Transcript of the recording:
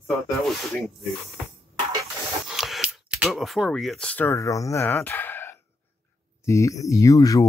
Thought that was the thing to do. But before we get started on that, the usual.